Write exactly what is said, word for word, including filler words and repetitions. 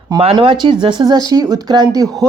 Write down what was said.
मानवाची जसजशी उत्क्रांती होत.